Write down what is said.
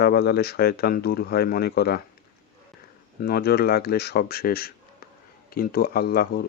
বাজালে শয়তান দূর হয় মনে করা। নজর লাগলে সব শেষ, কিন্তু আল্লাহর।